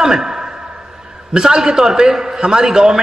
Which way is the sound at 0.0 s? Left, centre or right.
Centre.